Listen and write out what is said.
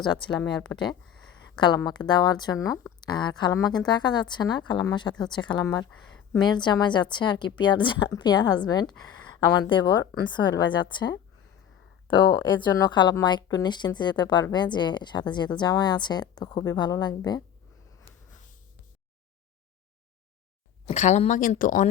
যাচ্ছিলাম এয়ারপোর্টে খালাম্মাকে দেওয়ার জন্য। আর খালাম্মা কিন্তু একা যাচ্ছে না, খালাম্মার সাথে হচ্ছে খালাম্মার মেয়ের জামাই যাচ্ছে আর কি, peer peer husband আমার দেবর সোহেল ভাই যাচ্ছে। তো এর জন্য খালাম্মা একটু নিশ্চিন্তে যেতে পারবে যে সাথে যেহেতু জামাই আছে, তো খুবই ভালো লাগবে। খালাম্মা কিন্তু অনেক।